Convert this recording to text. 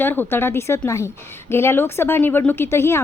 होताना दिसत नाही. गेल्या लोकसभा निवडणुकीतही.